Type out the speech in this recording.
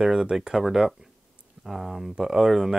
There that they covered up. But other than